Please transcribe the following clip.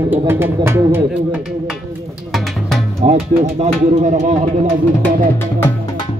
को welcome करते हुए आज के इस मैच के रूह रवां हरदिल अजीज।